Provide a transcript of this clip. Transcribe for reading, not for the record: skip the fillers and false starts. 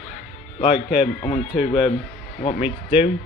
Like I want me to do.